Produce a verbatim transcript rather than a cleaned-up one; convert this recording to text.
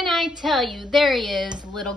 I tell you, there he is, little